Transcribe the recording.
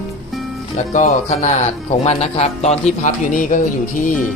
แล้วก็ขนาดของมันนะครับ ตอนที่พับอยู่นี่ก็อยู่ที่